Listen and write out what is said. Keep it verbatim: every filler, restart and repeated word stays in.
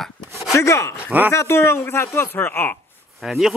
这个，你给他多少，我给他多村啊。哎，你。